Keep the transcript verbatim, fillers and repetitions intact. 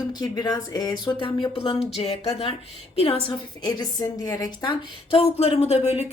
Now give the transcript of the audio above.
Ki biraz e, sotem yapılıncaya kadar biraz hafif erisin diyerekten tavuklarımı da böyle.